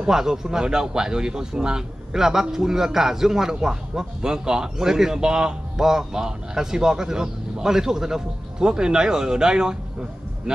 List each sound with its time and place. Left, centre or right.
0.0 s a man's voice: centre